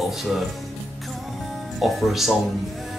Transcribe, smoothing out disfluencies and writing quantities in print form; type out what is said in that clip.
So offer a song.